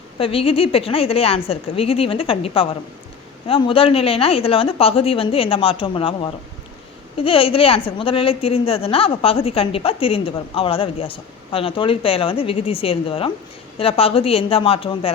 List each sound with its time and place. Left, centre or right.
0.2 s a woman's voice: left